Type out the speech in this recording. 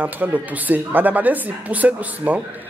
En train de pousser. Madame, allez-y, poussez doucement.